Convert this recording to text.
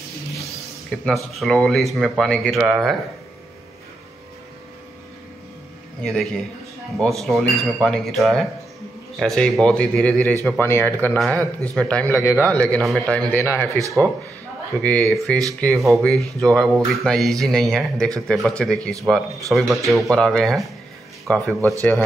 कितना स्लोली इसमें पानी गिर रहा है, ये देखिए बहुत स्लोली इसमें पानी गिर रहा है। ऐसे ही बहुत ही धीरे धीरे इसमें पानी ऐड करना है, इसमें टाइम लगेगा, लेकिन हमें टाइम देना है फ़िश को, क्योंकि फ़िश की हॉबी जो है वो भी इतना इजी नहीं है। देख सकते हैं बच्चे, देखिए इस बार सभी बच्चे ऊपर आ गए हैं, काफ़ी बच्चे हैं।